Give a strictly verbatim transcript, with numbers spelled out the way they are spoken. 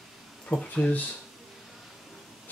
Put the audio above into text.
Properties.